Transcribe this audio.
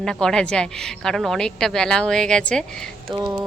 করা যায়, কারণ অনেকটা বেলা হয়ে গেছে। তো।